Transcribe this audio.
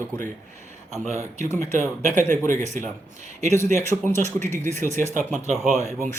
করে আমরা কীরকম একটা বেকায়দায় পড়ে গেছিলাম। এটা যদি 150 কোটি ডিগ্রি সেলসিয়াস তাপমাত্রা হয় এবং